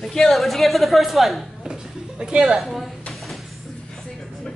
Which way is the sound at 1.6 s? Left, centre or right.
Centre.